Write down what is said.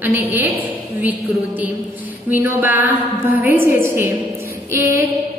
અને એક વિકૃતિ. વિનોબા ભાવે જે છે એ